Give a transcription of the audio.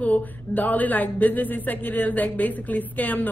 Dolly, like business executives that basically scam the